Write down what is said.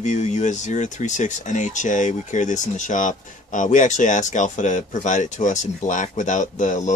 US036 NHA. We carry this in the shop. We actually asked Alpha to provide it to us in black without the